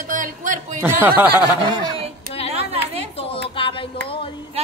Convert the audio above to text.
Todo el cuerpo y nada. Yo ya lo ofrecí todo, cama, y no, dice.